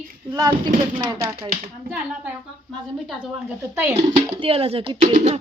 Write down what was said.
लाल तिखट नाही टाकायचं. आणि झालं आता हो का माझं मिठाचं वांग तर तयार. तेलाच्या किटली.